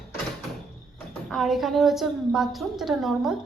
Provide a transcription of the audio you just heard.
আর এখানে রয়েছে বাথরুম, যেটা নর্মাল।